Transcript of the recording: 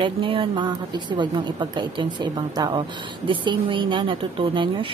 Bread nyo yun, mga kapixie, huwag niyong ipagkait yun sa ibang tao. The same way na natutunan nyo.